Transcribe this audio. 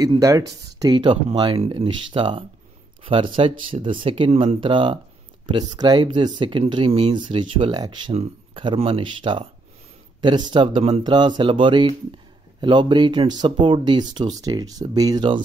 In that state of mind, Nishta, for such the second mantra prescribes a secondary means ritual action, Karma Nishta. The rest of the mantras elaborate and support these two states based on